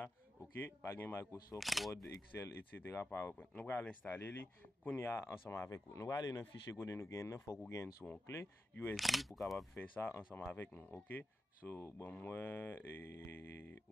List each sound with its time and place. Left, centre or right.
0.6 s speech: left
1.6 s speech: centre
2.0 s speech: left
5.0 s speech: left
8.0 s speech: left
8.9 s speech: centre
9.8 s speech: left